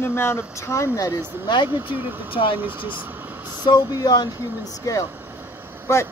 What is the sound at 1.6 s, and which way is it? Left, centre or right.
Speech, right.